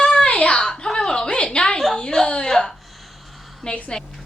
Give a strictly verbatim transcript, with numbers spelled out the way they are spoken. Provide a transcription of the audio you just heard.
ายอ่ะทำไมของเราไม่เห็นง่ายอย่างนี้เลยอ่ะ Next next.